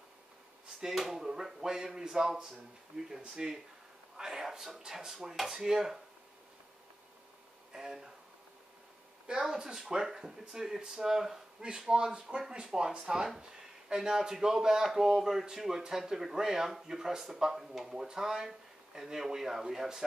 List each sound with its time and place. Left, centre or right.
0.9 s speech: centre
2.9 s speech: right
3.3 s speech: centre
7.7 s speech: centre
9.5 s speech: centre